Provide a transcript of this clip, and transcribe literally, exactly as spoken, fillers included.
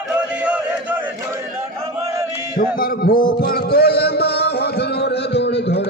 મર ગોપળ તો એમાં હોથજો રે દોડ દોડ.